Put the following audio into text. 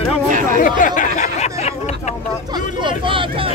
That's what I'm talking about.